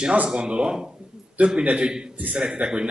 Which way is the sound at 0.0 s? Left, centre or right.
Right.